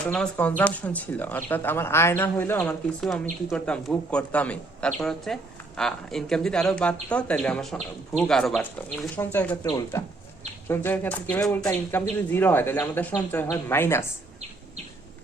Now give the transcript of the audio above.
Autonomous consumption ছিল, অর্থাৎ আমার আয় না হইলেও আমার কিছু আমি কি করতাম, ভোগ করতামই। তারপর হচ্ছে ইনকাম যদি আরো বাড়তো, তাহলে আমার ভোগ আরো বাড়তো। কিন্তু সঞ্চয়ের ক্ষেত্রে উল্টা। সঞ্চয়ের ক্ষেত্রে কিভাবে উল্টা? ইনকাম যদি জিরো হয়, তাহলে আমাদের সঞ্চয় হয় মাইনাস।